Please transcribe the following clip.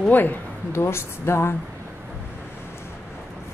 Ой, дождь, да.